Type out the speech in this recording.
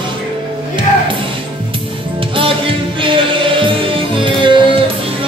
Yeah! I can feel it in the air.